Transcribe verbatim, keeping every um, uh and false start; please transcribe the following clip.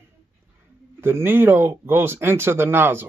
The needle goes into the nozzle.